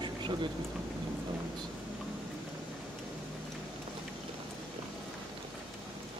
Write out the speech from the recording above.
Шагает with company.